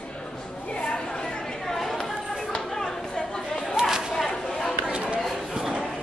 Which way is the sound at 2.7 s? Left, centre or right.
Centre.